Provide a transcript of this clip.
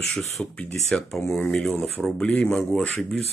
650, по-моему, миллионов рублей. Могу ошибиться.